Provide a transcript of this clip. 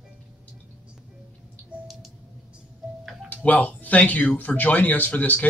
Well, thank you for joining us for this